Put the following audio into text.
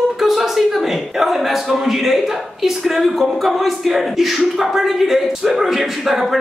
Porque eu sou assim também. Eu arremesso com a mão direita, escrevo como com a mão esquerda e chuto com a perna direita. Se o LeBron James chutar com a perna